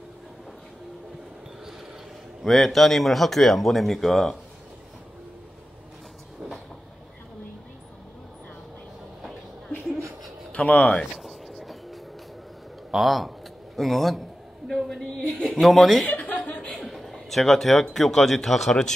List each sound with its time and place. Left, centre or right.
2.4 s speech: centre
10.5 s speech: left
11.1 s music: centre
12.9 s speech: centre
15.3 s a man's voice: centre
15.6 s speech: centre
16.1 s chuckle: left
16.3 s chuckle: centre
17.9 s speech: centre